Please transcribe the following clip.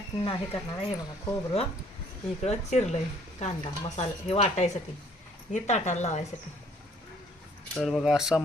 हे करणार आहे. हे बघा, खोबरं इकडं चिरलंय, कांदा, मसाला हे वाटायसाठी, हे ताटाला लावायसाठी. तर बघा, असा.